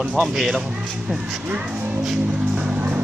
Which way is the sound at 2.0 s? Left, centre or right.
Centre.